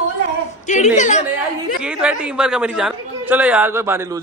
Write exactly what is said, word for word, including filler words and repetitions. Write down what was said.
केड़ी ले लिया ना यार, ये यही तो है टीम वर्क है मेरी जान। चलो यार, कोई बात नहीं, लूज।